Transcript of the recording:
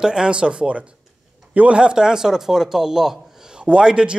To answer for it. You will have to answer it for it to Allah. Why did you